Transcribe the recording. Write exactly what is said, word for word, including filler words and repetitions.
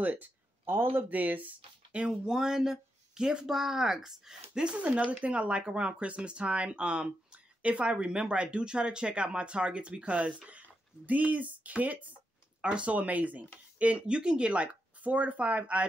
Put all of this in one gift box. This is another thing I like around Christmas time. Um, if I remember, I do try to check out my Targets because these kits are so amazing. And you can get like four to five items.